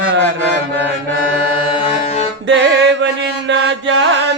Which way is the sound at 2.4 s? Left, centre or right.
Right.